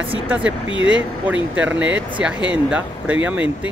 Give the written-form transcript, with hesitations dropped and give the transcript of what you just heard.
La cita se pide por internet, se agenda previamente.